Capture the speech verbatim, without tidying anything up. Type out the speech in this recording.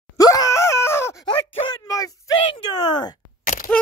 Ah! I cut my finger!